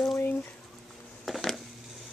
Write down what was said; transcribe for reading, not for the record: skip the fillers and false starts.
Going.